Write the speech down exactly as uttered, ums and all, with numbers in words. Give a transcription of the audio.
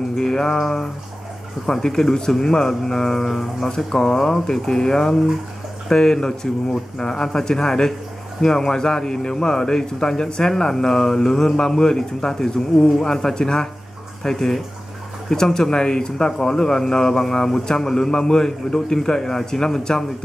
Cái, cái khoảng tin cậy đối xứng mà nó sẽ có cái cái T n trừ một là alpha trên hai đây. Nhưng mà ngoài ra thì nếu mà ở đây chúng ta nhận xét là n lớn hơn ba mươi thì chúng ta thể dùng U alpha trên hai thay thế. Thì trong trường này chúng ta có được là n bằng một trăm và lớn ba mươi với độ tin cậy là chín mươi lăm phần trăm thì.